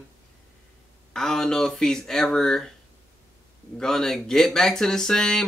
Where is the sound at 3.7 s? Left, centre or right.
Centre.